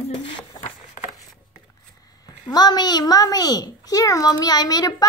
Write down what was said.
Mommy, Mommy! Here, Mommy, I made a